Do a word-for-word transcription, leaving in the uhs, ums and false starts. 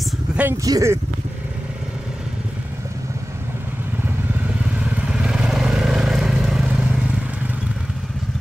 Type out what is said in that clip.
Thank you.